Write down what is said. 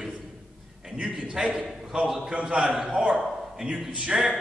With you. And you can take it because it comes out of your heart, and you can share it.